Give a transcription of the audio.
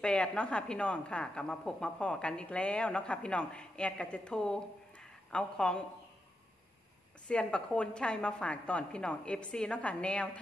8 เนาะค่ะพี่น้องค่ะก็มาพบมาพ้อกันอีกแล้วเนาะค่ะพี่น้องแอดก็จะโทร เอาของ เซียนประโคนชัยมาฝากตอนพี่น้อง FC เนาะค่ะแนว